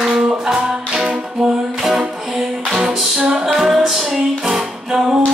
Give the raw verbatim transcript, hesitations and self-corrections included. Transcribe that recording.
I won't hesitate no.